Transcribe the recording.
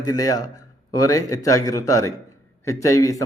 ಜಿಲ್ಲೆಯವರೇ ಹೆಚ್ಚಾಗಿರುತ್ತಾರೆ. HIV.